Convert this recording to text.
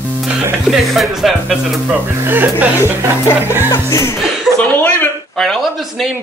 I can't quite decide if that's inappropriate. So we'll leave it. All right, I love this name.